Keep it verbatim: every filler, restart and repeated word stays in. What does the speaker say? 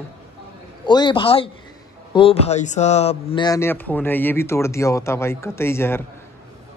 ओए भाई, ओ भाई साहब, नया नया फ़ोन है, ये भी तोड़ दिया होता भाई, कतई जहर।